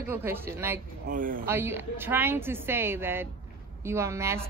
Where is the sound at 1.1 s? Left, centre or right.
Right.